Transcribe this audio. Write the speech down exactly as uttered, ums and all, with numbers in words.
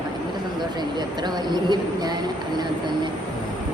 ഭയങ്കര സന്തോഷം എനിക്ക്. എത്ര വയ്യെങ്കിലും ഞാൻ അതിനകത്ത് തന്നെ.